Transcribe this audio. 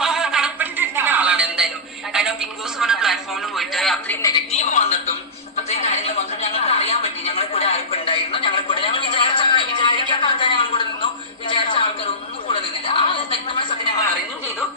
കടപ്പെട്ടിരിക്കുന്ന ആളാണ് എന്തായാലും. കാരണം ബിഗ് ബോസ് പറഞ്ഞ പ്ലാറ്റ്ഫോമിൽ പോയിട്ട് അത്രയും നെഗറ്റീവ് വന്നിട്ടും അത്രയും കാര്യങ്ങൾ വന്നിട്ടും ഞങ്ങൾക്ക് അറിയാൻ പറ്റി ഞങ്ങളെ കൂടെ ആരൊക്കെ ഉണ്ടായിരുന്നു, ഞങ്ങളെ കൂടെ ഞങ്ങൾ വിചാരിക്കാത്ത ആൾക്കാർ ഞങ്ങൾ കൂടെ നിന്നു, വിചാരിച്ച ആൾക്കാർ ഒന്നും കൂടെ നിന്നില്ല. ആ ഒരു വ്യക്തമായ സത്യം ഞങ്ങൾ അറിഞ്ഞും ചെയ്തു.